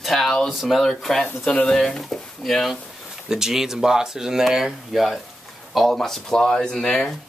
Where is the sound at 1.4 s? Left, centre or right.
Left.